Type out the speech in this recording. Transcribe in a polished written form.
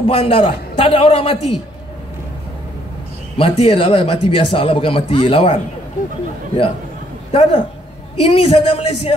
Pertumpahan darah. Tak ada orang mati. Mati adalah mati biasa lah, bukan mati lawan. Ya. Tak ada. Ini saja Malaysia.